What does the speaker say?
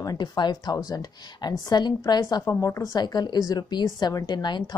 75,000 and selling price of a motorcycle is rupees 79,000.